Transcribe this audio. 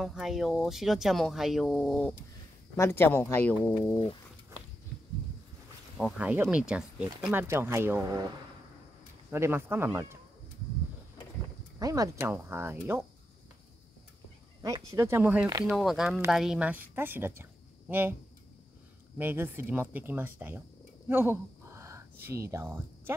おはよう。しろちゃんもおはよう。まるちゃんもおはよう。おはよう。みーちゃんステップ。まるちゃんおはよう。乗れますか、まるちゃん。はい、まるちゃんおはよう。はい、しろちゃんもおはよう。昨日は頑張りました、しろちゃん。ね。目薬持ってきましたよ。しろちゃん。